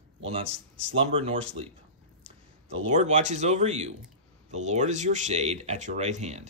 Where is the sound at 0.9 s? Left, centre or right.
Centre.